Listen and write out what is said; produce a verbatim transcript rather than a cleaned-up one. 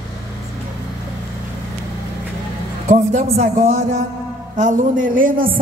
Convidamos agora a aluna Helena.